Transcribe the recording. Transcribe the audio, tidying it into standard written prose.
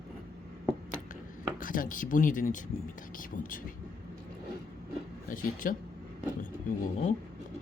가장 기본이 되는 채비입니다. 기본 채비. 아시겠죠? 네, 요거.